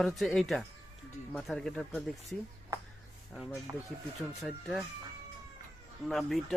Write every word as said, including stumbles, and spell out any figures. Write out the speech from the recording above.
হচ্ছে এইটা। মাথার গেটআপটা দেখছি, আমরা দেখি পিছন সাইডটা, নাভিটা।